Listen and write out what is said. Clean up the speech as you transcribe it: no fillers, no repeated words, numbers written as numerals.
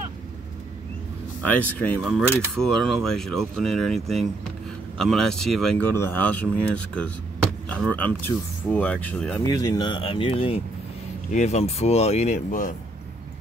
Ice cream. I'm really full. I don't know if I should open it or anything. I'm gonna see if I can go to the house from here because I'm too full actually. I'm usually not. I'm usually, even if I'm full, I'll eat it, but.